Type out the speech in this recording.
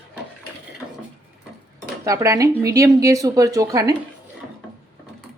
તો આપણે આને મીડિયમ ગેસ ઉપર ચોખાને.